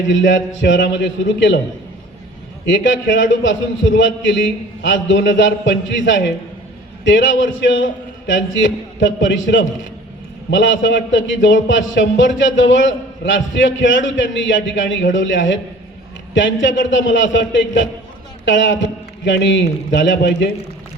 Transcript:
जिल्ह्यात शहरामध्ये सुरू केलं. एका खेळाडूपासून सुरुवात केली, आज 2025 आहे. 13 वर्ष त्यांची अथक परिश्रम. मला असं वाटतं की जवळपास 100च्या जवळ राष्ट्रीय खेळाडू त्यांनी या ठिकाणी घडवले आहेत. त्यांच्याकरता मला असं वाटतं एकदा टाळ्या आपण ठिकाणी झाल्या पाहिजे.